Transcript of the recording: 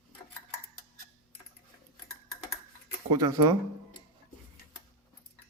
꽂아서.